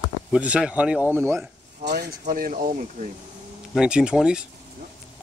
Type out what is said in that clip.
What'd you say? Honey almond what? Heinz honey and almond cream. 1920s? Yep.